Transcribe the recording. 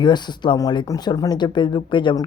Viewers, আসসালামু আলাইকুম। Soul furniture Facebook page এবং।